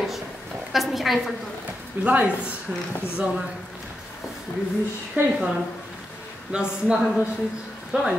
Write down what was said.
Lass mich einfach durch. Leid, Sonne. Will ich hinfahren. Das machen doch nicht Freunde.